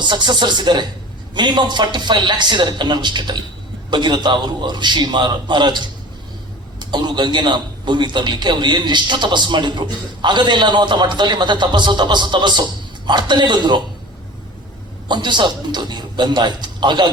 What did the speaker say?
ಸಕ್ಸೆಸರ್ಸ್ ಇದ್ದಾರೆ. ಮಿನಿಮಮ್ 45 ಲ್ಯಾಕ್ಸ್ ಇದ್ದಾರೆ ಕರ್ನಾಟಕ ಸ್ಟೇಟಲ್ಲಿ. ಭಗೀರಥ ಅವರು, ಋಷಿ ಮಹಾರಾಜರು, ಅವರು ಗಂಗೆನ ಭೂಮಿಗೆ ತರಲಿಕ್ಕೆ ಅವ್ರು ಏನು ಎಷ್ಟು ತಪಸ್ಸು ಮಾಡಿದ್ರು, ಆಗದೇ ಇಲ್ಲ ಅನ್ನುವಂಥ ಮಟ್ಟದಲ್ಲಿ ಮತ್ತೆ ತಪಸ್ಸು ತಪಸ್ಸು ತಪಸ್ಸು ಮಾಡ್ತಾನೆ ಬಂದ್ರು. ಒಂದ್ ದಿವಸ ಬಂತು, ನೀರು ಬಂದಾಯ್ತು. ಆಗ.